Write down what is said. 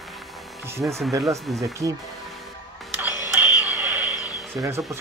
Quisiera encenderlas desde aquí. ¿Será eso posible?